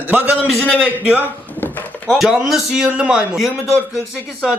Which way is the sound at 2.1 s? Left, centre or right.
Centre.